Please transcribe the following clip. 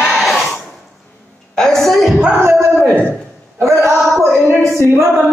ऐसे ही हर लेवल में अगर आपको एलिट सिल्वर बनना।